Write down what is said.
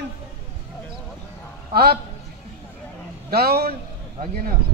Up, down, भागिए ना।